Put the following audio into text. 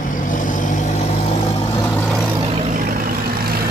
(no speech)